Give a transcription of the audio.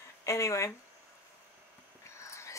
Anyway.